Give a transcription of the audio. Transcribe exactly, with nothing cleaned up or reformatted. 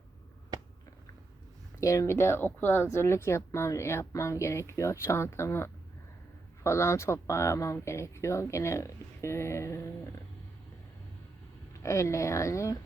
Yarın bir de okula hazırlık yapmam yapmam gerekiyor. Çantamı falan toparlamam gerekiyor. Gene e, öyle yani.